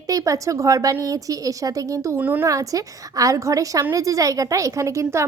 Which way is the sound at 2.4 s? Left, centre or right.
Right.